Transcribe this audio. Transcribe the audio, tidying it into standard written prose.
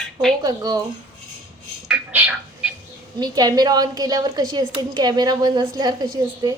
हो का ग? मी कॅमेरा ऑन केल्यावर कशी असते आणि कॅमेरा बंद असल्यावर कशी असते?